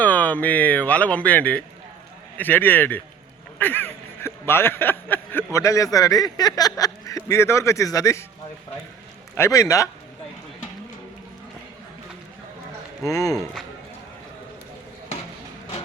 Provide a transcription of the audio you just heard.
మీ వాళ్ళకి పంపించండి, షేర్ చేయండి. బాగా వంటలు చేస్తారని. మీరు ఎంతవరకు వచ్చింది సతీష్? అయిపోయిందా?